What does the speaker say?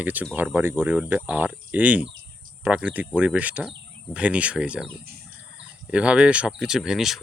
কিছু ঘরবাড়ি গড়ে উঠবে, আর এই প্রাকৃতিক পরিবেশটা ভেনিশ হয়ে যাবে। এভাবে সব কিছু ভেনিশ।